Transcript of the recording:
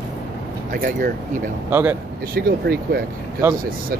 I got your email. Okay. It should go pretty quick because it's such